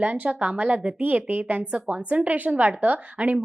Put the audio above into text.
मुलांच्या कामाला गती येते, त्यांचं कॉन्सन्ट्रेशन वाढतं आणि.